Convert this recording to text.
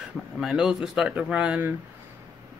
My nose would start to run.